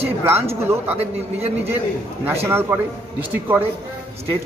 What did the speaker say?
সেই ব্রাঞ্চগুলো তাদের নিজের নিজের ন্যাশনাল করে, ডিস্ট্রিক্ট করে, স্টেট।